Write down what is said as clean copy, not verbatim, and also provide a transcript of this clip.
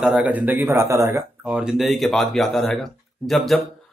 रहेगा, जिंदगी भर आता रहेगा और जिंदगी के बाद भी आता रहेगा। जब जब।